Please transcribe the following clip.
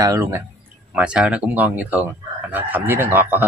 Sơ luôn nè, mà sơ nó cũng ngon như thường, thậm chí nó ngọt còn hơn.